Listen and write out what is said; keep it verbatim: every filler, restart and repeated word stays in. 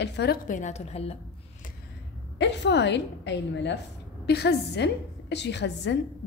الفرق بيناتهم هلا. ال file أي الملف بخزن، إيش بيخزن؟